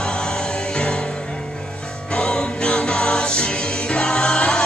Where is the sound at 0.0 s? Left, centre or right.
Left.